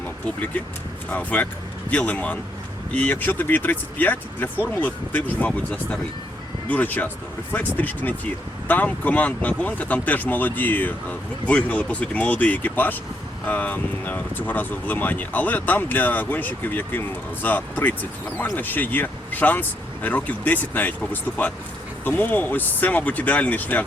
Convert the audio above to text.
Публіки, WEC, є Ле-Ман. І якщо тобі 35, для формули ти вже, мабуть, застарий. Дуже часто. Рефлекс трішки не ті. Там командна гонка, там теж молоді виграли, по суті, молодий екіпаж цього разу в Ле-Мані. Але там для гонщиків, яким за 30 нормально, ще є шанс років 10 навіть повиступати. Тому ось це, мабуть, ідеальний шлях.